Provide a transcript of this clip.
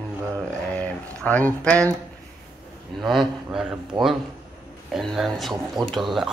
In the frying pan, you know, let it boil, and then so put the